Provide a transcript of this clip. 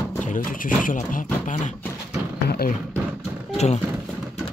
Chạy đâu cho là phá phá này. Cho là.